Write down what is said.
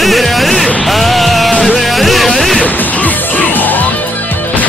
Vem aí! Vem aí!